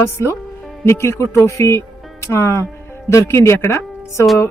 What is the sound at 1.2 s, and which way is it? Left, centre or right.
A woman's voice, left.